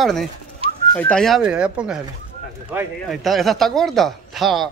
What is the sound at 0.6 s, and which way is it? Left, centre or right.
Whistling, centre.